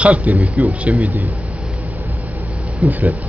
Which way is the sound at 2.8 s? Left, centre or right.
Right.